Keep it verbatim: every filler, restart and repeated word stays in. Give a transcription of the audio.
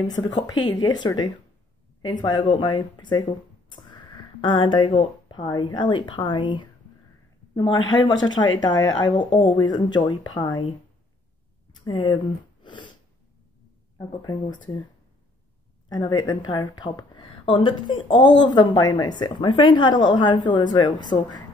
So we got paid yesterday, hence why I got my Prosecco. And I got pie. I like pie. No matter how much I try to diet, I will always enjoy pie. Um, I've got Pringles too. And I've ate the entire tub. Oh, and I didn't eat all of them by myself. My friend had a little handful as well, so.